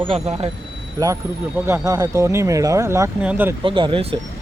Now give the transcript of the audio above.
પગાર થાય, લાખ રૂપિયા પગાર થાય તો નહીં મેળ આવે. લાખની અંદર જ પગાર રહેશે.